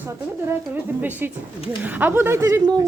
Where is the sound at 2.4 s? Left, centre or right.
Right.